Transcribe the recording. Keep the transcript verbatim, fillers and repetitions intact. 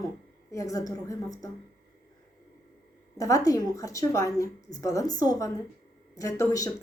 як за дорогим авто. Давати йому харчування збалансоване, для того, щоб